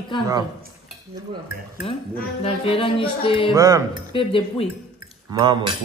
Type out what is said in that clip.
Picantă. Da. Dacă era niște piept de pui. Mamă.